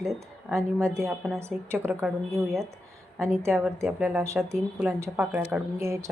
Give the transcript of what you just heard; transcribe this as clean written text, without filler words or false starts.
आणि मध्ये आपण असं एक चक्र काढून घेऊयात आणि त्यावरती आपल्याला अशा 3 फुलांच्या पाकळ्या काढून घ्यायच्या.